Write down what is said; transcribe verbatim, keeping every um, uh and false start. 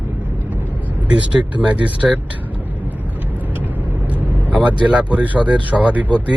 District magistrate, আমার জেলা পরিষদের সভাধিপতি।